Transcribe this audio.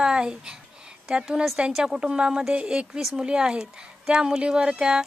आहे. त्यातूनच त्यांच्या कुटुंबामध्ये 21 मुली आहेत. त्या मुलीवर त्या.